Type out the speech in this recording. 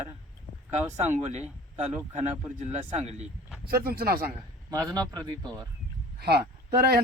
गाव सांगोले, तालुका खानापूर, जिल्हा सांगली. सर, तुमचं नाव सांगा. माझं नाव प्रदीप पवार. हा, तर.